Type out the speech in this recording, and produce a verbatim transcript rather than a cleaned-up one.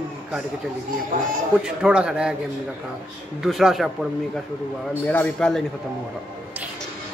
करके चली गई अपना। कुछ थोड़ा सा रह गया अम्मी का काम, दूसरा शापर अम्मी का शुरू हुआ है, मेरा भी पहले नहीं ख़त्म हो रहा।